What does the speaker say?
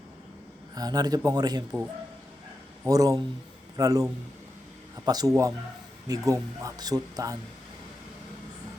Narito po ang orasyon po. Orom, Ralum, Apasuam, Migom, Aksut, Taan.